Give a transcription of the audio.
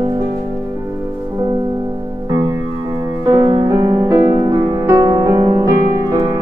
(no speech)